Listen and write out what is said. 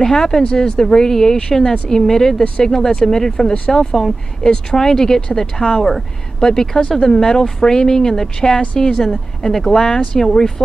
What happens is the radiation that's emitted, the signal that's emitted from the cell phone, is trying to get to the tower. But because of the metal framing and the chassis and the glass,